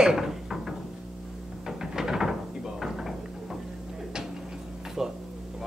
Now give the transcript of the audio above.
Fuck.